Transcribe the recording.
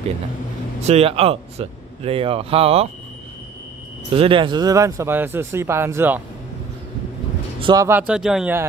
边的，4月26号哦，14点14分，184418单字哦。刷发浙江也。